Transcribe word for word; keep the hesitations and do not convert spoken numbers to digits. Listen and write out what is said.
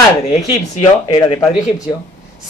Padre egipcio, era de padre egipcio.